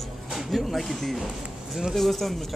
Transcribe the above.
If you don't like it, do you? Si no te gusta, me.